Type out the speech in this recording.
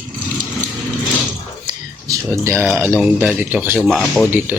So along the dito kasi umaapaw dito.